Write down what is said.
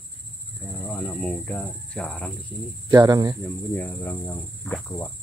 Kalau anak muda jarang di sini. Jarang ya. Ya mungkin ya orang yang sudah keluar.